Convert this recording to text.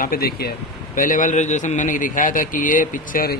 यहाँ पे देखिए, पहले वाले रेजोल्यूशन मैंने दिखाया था कि ये पिक्चर।